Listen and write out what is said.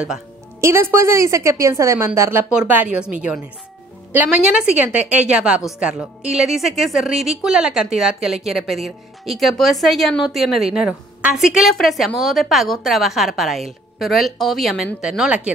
Y después le dice que piensa demandarla por varios millones. La mañana siguiente ella va a buscarlo y le dice que es ridícula la cantidad que le quiere pedir y que pues ella no tiene dinero. Así que le ofrece a modo de pago trabajar para él, pero él obviamente no la quiere.